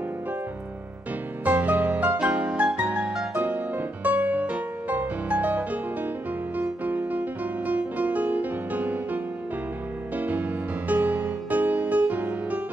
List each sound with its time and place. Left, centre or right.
1.4 s music: right